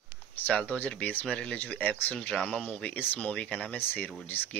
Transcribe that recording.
साल 2020 में रिलीज हुई action drama movie, इस मूवी का नाम है शेरू, जिसकी।